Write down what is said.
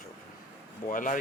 Broiler.